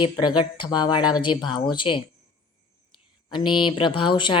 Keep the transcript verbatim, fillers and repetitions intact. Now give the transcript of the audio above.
પ્રગટ થવાવાળા જે ભાવો છે અને પ્રભાવશાળી.